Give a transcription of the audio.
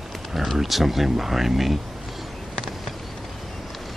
I heard something behind me.